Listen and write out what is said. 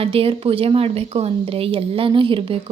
ದೇವ್ರ ಪೂಜೆ ಮಾಡಬೇಕು ಅಂದರೆ ಎಲ್ಲನೂ ಇರಬೇಕು.